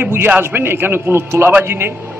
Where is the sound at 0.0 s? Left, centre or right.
Right.